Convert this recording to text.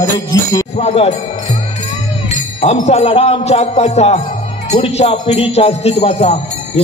जी के स्वागत. आमचा लढा आमच्या हक्काचा, पुढच्या पिढीच्या अस्तित्वाचा.